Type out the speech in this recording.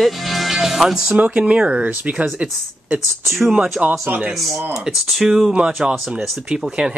On Smoke and Mirrors because it's too much awesomeness. It's too much awesomeness that people can't.